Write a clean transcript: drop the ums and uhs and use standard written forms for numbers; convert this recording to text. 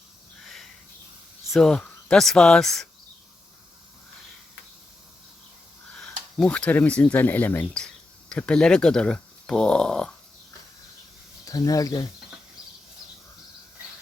So, das war's. Muhtarım ist in sein Element. Tepelere kadar. Boah. Ta nerede?